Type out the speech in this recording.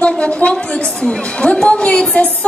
Комплексу виповнюється.